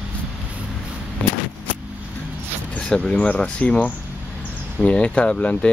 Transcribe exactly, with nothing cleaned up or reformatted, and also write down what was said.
Este es el primer racimo. Miren, esta la planté.